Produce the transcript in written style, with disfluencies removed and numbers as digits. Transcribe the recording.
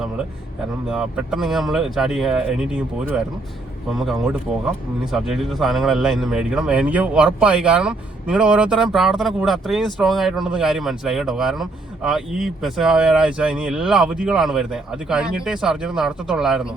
നമ്മൾ. കാരണം പെട്ടെന്ന് ഇങ്ങനെ നമ്മൾ ചാടി എണീറ്റിങ്ങ് പോരുമായിരുന്നു. അപ്പോൾ നമുക്ക് അങ്ങോട്ട് പോകാം. ഇനി സർജറിയുടെ സാധനങ്ങളെല്ലാം ഇന്ന് മേടിക്കണം. എനിക്ക് ഉറപ്പായി, കാരണം നിങ്ങളുടെ ഓരോരുത്തരുടെയും പ്രാർത്ഥന കൂടെ അത്രയും സ്ട്രോങ് ആയിട്ടുണ്ടെന്ന് കാര്യം മനസ്സിലായി കേട്ടോ. കാരണം ഈ പെസഹ വ്യാഴാഴ്ച ഇനി എല്ലാ അവധികളാണ് വരുന്നത്. അത് കഴിഞ്ഞിട്ടേ സർജറി നടത്തത്തുള്ളായിരുന്നു.